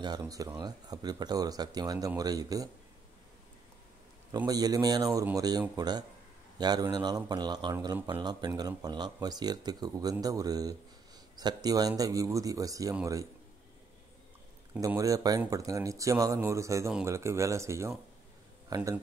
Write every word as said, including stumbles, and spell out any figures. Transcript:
ஆரம்பிச்சிருவாங்க. அப்படிப்பட்ட ஒரு சக்தி வாய்ந்த முறை இது. ரொம்ப எளிமையான ஒரு முறையும் கூட. யார் வேணும்னாலும் பண்ணலாம், ஆண்களும் பண்ணலாம், பெண்களும் பண்ணலாம். வசியத்துக்கு உகந்த ஒரு சக்தி வாய்ந்த விபூதி வசிய முறை. இந்த முறையை பயன்படுத்துங்க, நிச்சயமாக நூறு சதவீதம் உங்களுக்கு வேலை செய்யும். ஹண்ட்ரட்.